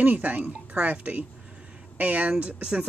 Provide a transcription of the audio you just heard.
Anything crafty. And since